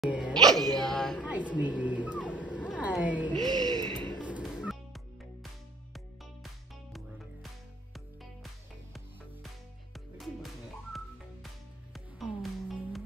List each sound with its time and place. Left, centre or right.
0.0 s music: centre
1.6 s cat: centre
2.1 s music: centre
2.8 s a sound: centre
3.4 s music: centre
4.2 s music: centre
9.9 s whistling: centre
11.9 s music: centre